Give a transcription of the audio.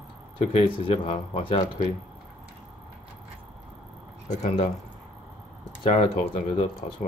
就可以直接把它往下推，会看到加热头整个都跑出来。